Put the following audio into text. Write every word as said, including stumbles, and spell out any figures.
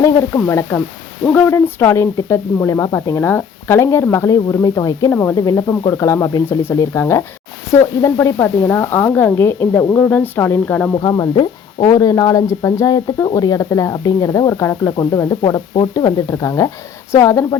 அனைவருக்கும் வணக்கம். உங்களுடன் ஸ்டாலின் திட்டத்தின் மூலயமா பார்த்தீங்கன்னா கலைஞர் மகளிர் உரிமை தொகைக்கு நம்ம வந்து விண்ணப்பம் கொடுக்கலாம் அப்படின்னு சொல்லி சொல்லியிருக்காங்க. ஸோ இதன்படி பார்த்தீங்கன்னா ஆங்காங்கே இந்த உங்களுடன் ஸ்டாலினுக்கான முகாம் வந்து ஒரு நாலஞ்சு பஞ்சாயத்துக்கு ஒரு இடத்துல அப்படிங்கிறத ஒரு கணக்கில் கொண்டு வந்து போட போட்டு வந்துட்டு இருக்காங்க. ஸோ அதன்படி.